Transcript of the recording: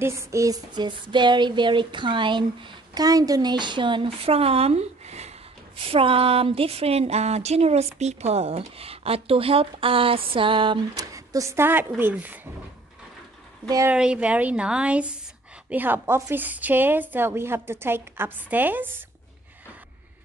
This is just very, very kind, kind donation from different generous people to help us to start with. Very, very nice. We have office chairs that we have to take upstairs.